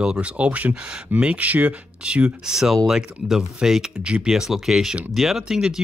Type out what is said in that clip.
Developers option, make sure to select the fake GPS location. The other thing that you